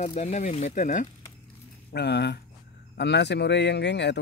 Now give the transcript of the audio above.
දන්නේ මේ මෙතන අන්නාසි මුරෙයියන්ගෙන්.